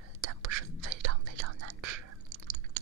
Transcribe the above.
但不是非常非常难吃。